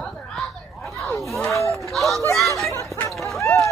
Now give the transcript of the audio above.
Oh, brother!